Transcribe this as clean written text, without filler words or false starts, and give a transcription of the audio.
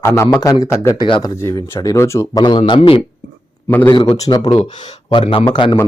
ఆ నమ్మకానికి తగ్గట్టుగా అతడు జీవించాడు. ఈరోజు మనల్ని నమ్మి మన దగ్గరికి వచ్చినప్పుడు వారి నమ్మకాన్ని మనం